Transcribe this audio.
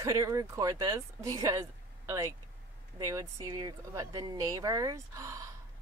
Couldn't record this because like they would see me, but the neighbors.